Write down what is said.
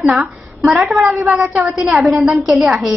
मराठवाडा विभागाच्या वतीने अभिनंदन केले आहे.